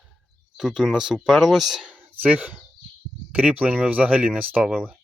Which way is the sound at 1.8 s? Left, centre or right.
Right.